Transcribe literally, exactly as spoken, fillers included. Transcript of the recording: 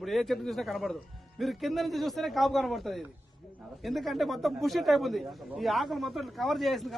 ఇప్పుడు ఏ చెట్టు చూసినా కనబడదు. మీరు కింద నుంచి చూస్తేనే కాపు కనబడుతుంది ఇది. ఎందుకంటే మొత్తం బుషి టైప్ ఉంది. ఈ ఆకులు మొత్తం కవర్ చేసింది.